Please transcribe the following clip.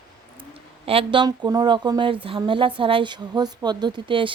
একদম কোনো রকমের ঝামেলা ছাড়াই সহজ পদ্ধতিতে।